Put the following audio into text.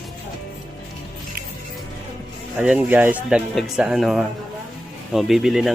Ayan guys, dagdag sa ano. Oh, bibili ng